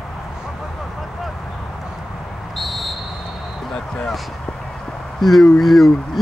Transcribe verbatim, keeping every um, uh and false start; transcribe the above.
Bâtard. Il est où? Il est où?